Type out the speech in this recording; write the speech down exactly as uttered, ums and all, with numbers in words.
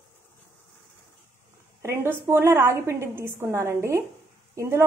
రెండు స్పూన్ల రాగి పిండిని తీసుకున్నానండి. ఇందులో